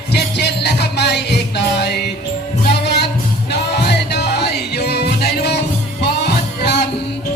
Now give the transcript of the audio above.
ชิดชิดและเข้ามาอีกหน่อย ตะวันน้อยน้อยอยู่ในวงฟ้อนรำ